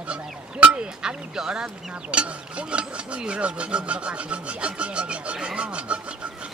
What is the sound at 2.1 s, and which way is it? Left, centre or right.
Rub, right.